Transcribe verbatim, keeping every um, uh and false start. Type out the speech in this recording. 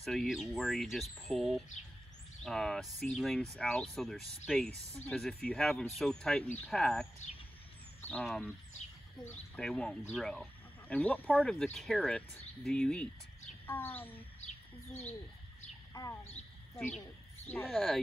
So you where you just pull uh, seedlings out so there's space, because mm-hmm. if you have them so tightly packed, um, they won't grow. Uh-huh. And what part of the carrot do you eat? Um, the, um, the You, roots. Yeah.